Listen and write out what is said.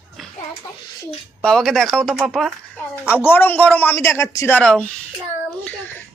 বাবাকে দেখাও তো পাপা। আর গরম গরম, আমি দেখাচ্ছি, দাঁড়াও।